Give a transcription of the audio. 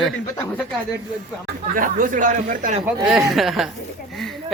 પતંગ. ભોસડા મરતા.